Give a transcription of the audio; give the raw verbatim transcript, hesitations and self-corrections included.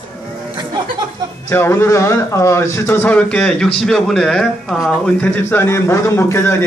자, 오늘은 어, 실천 서울교회 육십여 분의 어, 은퇴 집사님, 모든 목회자님.